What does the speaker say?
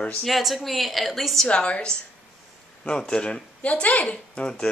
Yeah, it took me at least 2 hours. No, it didn't. Yeah, it did. No, it didn't.